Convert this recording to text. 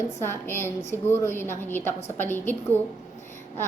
Bansa and siguro yung nakikita ko sa paligid ko.